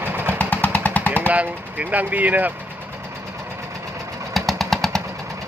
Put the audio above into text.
เสียงดังเสียงดังดีนะครับ